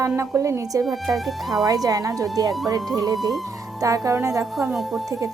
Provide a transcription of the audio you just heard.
রান্না করলে নিচের ভাতটা আর কি খাওয়াই যায় না যদি একবারে ঢেলে দিই। তার কারণে দেখো আমি উপর থেকে।